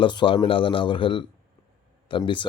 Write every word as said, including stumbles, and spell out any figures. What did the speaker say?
சுவாமிநாதன் அவர்கள், தம்பி.